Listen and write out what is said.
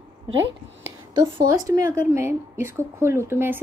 Right. तो first में अगर मैं इसको खोलूँ तो मैं ऐसे